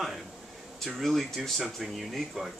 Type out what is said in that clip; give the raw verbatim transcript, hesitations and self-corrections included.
To really do something unique like